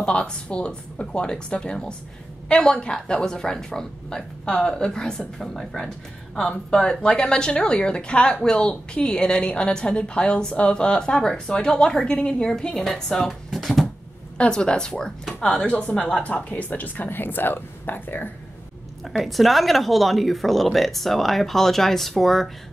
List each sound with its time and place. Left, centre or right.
0.0 s a woman's voice: left; by 13.8 s centre
14.4 s a woman's voice: centre; by 18.3 s left
19.0 s a woman's voice: centre